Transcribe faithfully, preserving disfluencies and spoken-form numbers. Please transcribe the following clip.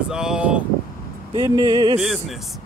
It's all Business. Business.